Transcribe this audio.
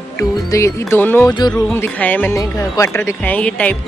2, ये दोनों जो रूम दिखाए हैं मैंने, क्वार्टर दिखाए हैं, ये टाइप।